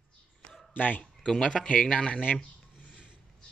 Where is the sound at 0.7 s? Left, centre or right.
Left.